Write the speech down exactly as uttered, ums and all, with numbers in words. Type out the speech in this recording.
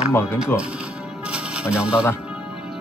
Mở cánh cửa ở nhà ông ta ra.